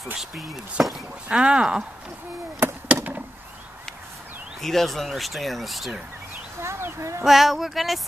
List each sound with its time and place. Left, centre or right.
0.1 s speech: centre
1.4 s speech: centre
2.9 s a sound: right
4.6 s speech: centre
6.6 s speech: right
7.2 s speech: centre